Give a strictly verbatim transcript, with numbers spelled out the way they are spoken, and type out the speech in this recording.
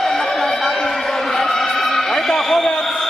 Nochmal sagen, Weiter, vorwärts!